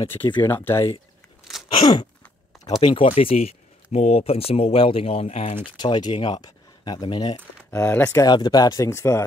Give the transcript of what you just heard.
To give you an update, I've been quite busy more putting some more welding on and tidying up at the minute. Let's get over the bad things first.